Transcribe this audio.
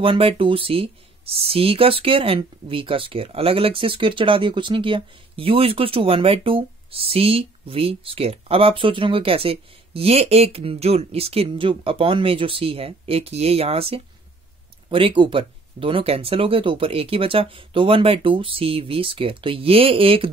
1/2 c, c का square and we का square, अलग अलग से स्क्वायर चढ़ा दिया, कुछ नहीं किया। U equals to 1/2 C V square. अब आप सोच रहे होंगे कैसे, ये एक जो इसके जो अपॉन में जो c है, एक ये यहां से और एक ऊपर, दोनों कैंसिल हो गए तो ऊपर एक ही बचा, तो 1/2 C V square. तो ये एक।